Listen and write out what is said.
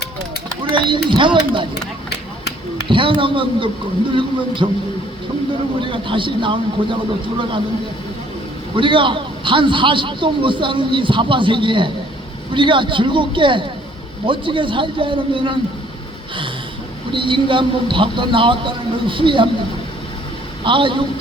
우리의 인생은 말이야. 태어나면 늙고 늙으면 병들고 병들면 우리가 다시 나온 고장으로 돌아가는데 우리가 단 40도 못 사는 이 사바세계에 우리가 즐겁게 멋지게 살지 않으면은 우리 인간 몸 밖으로 나왔다는 걸 후회합니다. 아,